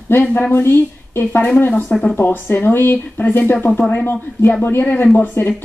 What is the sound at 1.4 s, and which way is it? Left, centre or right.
Speech, left.